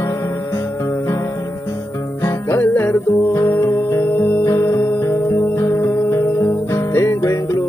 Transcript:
Galardón tengo en gloria.